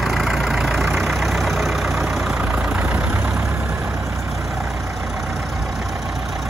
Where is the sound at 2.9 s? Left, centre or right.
Right.